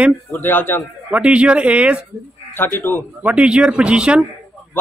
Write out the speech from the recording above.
Gurdial Chand. What is your age? 32. What is your position?